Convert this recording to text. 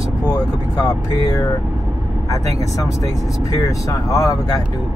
Support. It could be called peer. I think in some states it's peer something. All I got to do.